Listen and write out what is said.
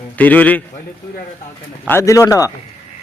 തിരൂര്. അത് ഇതിലുണ്ടാവാ.